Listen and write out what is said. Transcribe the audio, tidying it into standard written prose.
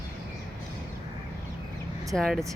ઝાડ છે.